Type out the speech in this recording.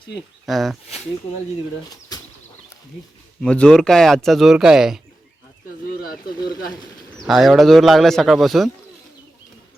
हां. ते कोणाला तिकडं. मग जोर काय आजचा? जोर काय आहे? आजचा जोर काय? हा एवढा जोर लागलाय सकाळपासून.